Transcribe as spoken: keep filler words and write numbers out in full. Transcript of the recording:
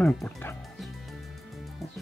No importa.